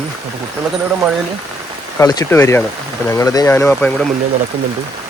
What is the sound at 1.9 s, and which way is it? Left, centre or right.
Speech, centre.